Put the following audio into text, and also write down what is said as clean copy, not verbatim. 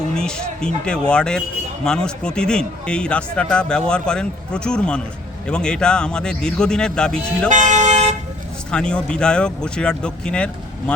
19 তিনটে ওয়ার্ডের মানুষ প্রতিদিন এই রাস্তাটা ব্যবহার করেন, প্রচুর মানুষ, এবং এটা আমাদের দীর্ঘদিনের দাবি ছিল। স্থানীয় বিধায়ক বসিরহাট দক্ষিণের।